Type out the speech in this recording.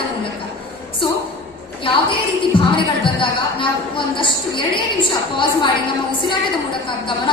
ಮೂಲಕ. ಸೊ ಯಾವುದೇ ರೀತಿ ಭಾವನೆಗಳು ಬಂದಾಗ ನಾವು ಒಂದಷ್ಟು 2 ನಿಮಿಷ ಪಾಸ್ ಮಾಡಿ ನಮ್ಮ ಉಸಿರಾಟದ ಮೂಲಕ ಗಮನ.